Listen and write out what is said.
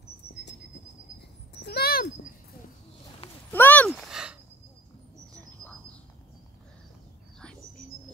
Mum! Mum!